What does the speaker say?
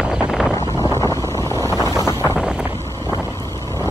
(no speech)